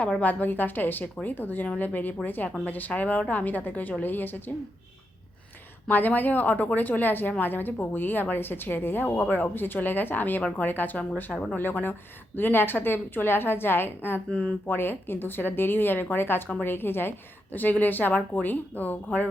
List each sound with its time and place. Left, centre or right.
0.2 s a woman's voice: left
5.9 s a woman's voice: left
14.3 s speech: left
14.7 s a woman's voice: left